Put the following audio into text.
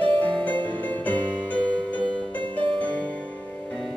(no speech)